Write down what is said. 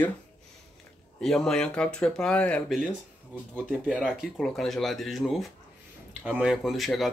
E amanhã acabo de preparar ela, beleza? Vou temperar aqui, colocar na geladeira de novo. Amanhã quando eu chegar.